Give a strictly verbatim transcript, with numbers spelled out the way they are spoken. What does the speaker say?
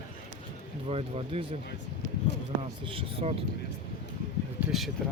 два і два дизель, дванадцять тисяч шістсот, дві тисячі тринадцятий.